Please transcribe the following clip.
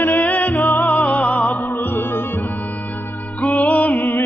'E Napule, comme.